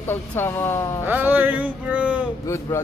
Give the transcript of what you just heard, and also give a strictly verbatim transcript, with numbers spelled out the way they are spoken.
Talk some, uh, How are you, bro? Good, bro.